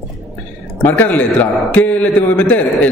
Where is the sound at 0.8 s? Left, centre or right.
Left.